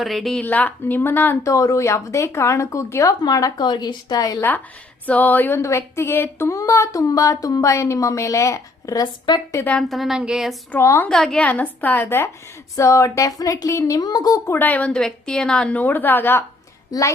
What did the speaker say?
Ready ಇಲ್ಲ. ನಿಮ್ಮನ್ನ ಅಂತೂ ಅವರು ಯಾವುದೇ ಕಾರಣಕ್ಕೂ ಗಿವ್ ಅಪ್ ಮಾಡಕ್ಕೆ ಅವ್ರಿಗೆ ಇಷ್ಟ ಇಲ್ಲ. ಸೊ ಈ ಒಂದು ವ್ಯಕ್ತಿಗೆ ತುಂಬಾ ತುಂಬಾ ತುಂಬಾ ನಿಮ್ಮ ಮೇಲೆ ರೆಸ್ಪೆಕ್ಟ್ ಇದೆ ಅಂತಾನೆ ನಂಗೆ ಸ್ಟ್ರಾಂಗ್ ಆಗಿ ಅನಿಸ್ತಾ ಇದೆ. ಸೊ ಡೆಫಿನೆಟ್ಲಿ ನಿಮಗೂ ಕೂಡ ಈ ಒಂದು ವ್ಯಕ್ತಿಯನ್ನ ನೋಡಿದಾಗ.